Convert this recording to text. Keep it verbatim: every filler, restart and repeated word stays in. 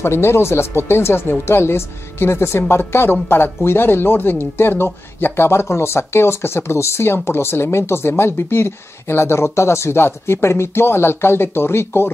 Marineros de las potencias neutrales, quienes desembarcaron para cuidar el orden interno y acabar con los saqueos que se producían por los elementos de mal vivir en la derrotada ciudad, y permitió al alcalde Torrico.